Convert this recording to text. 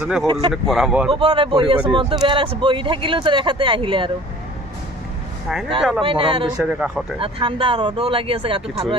সৰুজনীক পঢ়াব। ওপৰতে বহি আছো, মনটো বেয়া লাগিছে, বহি থাকিলো তেখেতে আহিলে আৰু। আহিলে অলপ মৰম বিচাৰে কাষতে। ঠাণ্ডা ৰ'দো লাগি আছে, গাটো ভাল।